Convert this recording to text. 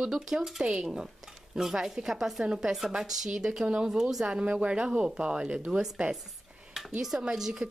Tudo que eu tenho. Não vai ficar passando peça batida que eu não vou usar no meu guarda-roupa, olha, duas peças. Isso é uma dica.